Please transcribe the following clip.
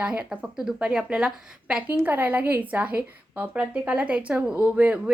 आहे. आता फक्त दुपारी आपल्याला पॅकिंग करायला घ्यायचं आहे. प्रत्येकाला त्याचं.